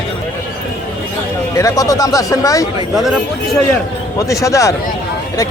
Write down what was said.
এটা কত দাম চাচ্ছেন ভাই? দাদারা 25,000। 25,000। এটা।